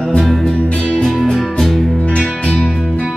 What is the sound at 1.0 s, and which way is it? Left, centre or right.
Music, centre.